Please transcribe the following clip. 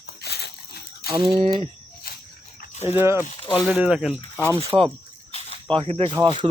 আমি এই যে অলরেডি দেখেন আম সব পাখিতে খাওয়া শুরু।